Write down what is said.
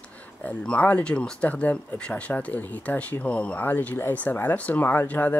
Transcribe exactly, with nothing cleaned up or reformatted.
المعالج المستخدم بشاشات الهيتاشي هو معالج ال A سبعة، نفس المعالج هذا.